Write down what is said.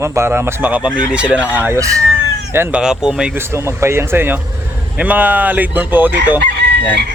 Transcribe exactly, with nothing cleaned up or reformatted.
Para mas makapamili sila ng ayos. Yan, baka po may gustong magpahiyang sa inyo. May mga late born po ako dito. Yan.